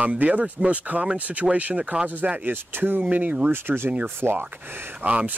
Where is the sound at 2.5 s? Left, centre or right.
Right.